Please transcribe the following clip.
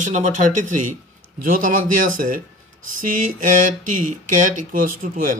Question number 33, য'ত আমাক দিয়া আছে CAT cat equals to 12।